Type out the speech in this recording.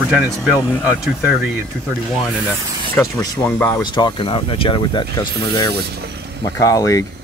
Tenants building 230 and 231, and a customer swung by, was talking out, and I chatted with that customer there with my colleague.